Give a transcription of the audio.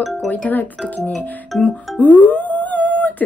こういただいた時に、もう、うーって。